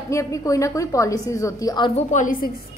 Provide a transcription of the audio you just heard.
अपनी अपनी कोई ना कोई पॉलिसीज होती है और वो पॉलिसीज।